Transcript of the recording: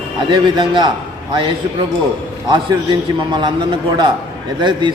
అదేవిధంగా ఆ యేసు ప్రభు ఆశీర్వదించి మమ్మల్ని అందరినీ కూడా ఎదగ.